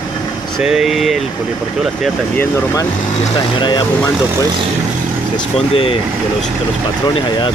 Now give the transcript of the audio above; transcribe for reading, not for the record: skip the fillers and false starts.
CDI, el Polideportivo La Estrella también normal. Y esta señora allá fumando, pues, se esconde de los patrones allá.